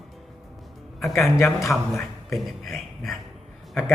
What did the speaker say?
อาการย้ำทำล่ะเป็นยังไงนะ